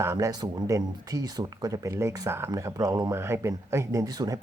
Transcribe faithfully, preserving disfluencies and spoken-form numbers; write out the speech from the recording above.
สาม และ ศูนย์ เด่นที่สุดก็จะเป็นเลขสามนะครับรองลงมาให้เป็นเอ้ยเด่นที่สุดให้